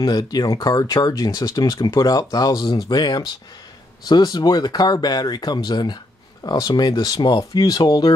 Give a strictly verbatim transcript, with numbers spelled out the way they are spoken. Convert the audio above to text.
That, you know, car charging systems can put out thousands of amps. So this is where the car battery comes in. I also made this small fuse holder.